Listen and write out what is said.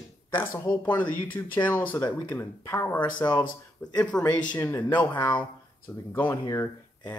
That's the whole point of the YouTube channel, so that we can empower ourselves with information and know-how so we can go in here and